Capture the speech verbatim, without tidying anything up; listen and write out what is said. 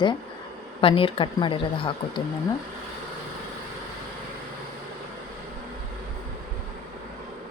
Paneer cut ಮಾಡಿರೋದು ಹಾಕೋತೀನಿ ನಾನು.